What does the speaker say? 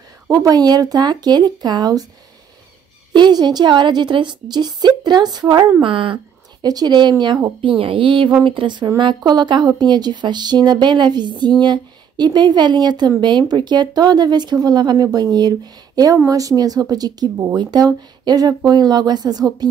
O banheiro tá aquele caos. E, gente, é hora de se transformar. Eu tirei a minha roupinha aí, vou me transformar, colocar a roupinha de faxina bem levezinha e bem velhinha também, porque toda vez que eu vou lavar meu banheiro, eu mancho minhas roupas de Qboa. Então, eu já ponho logo essas roupinhas.